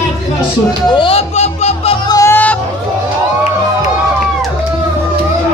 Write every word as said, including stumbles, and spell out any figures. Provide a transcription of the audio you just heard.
Op, op, op, op, op.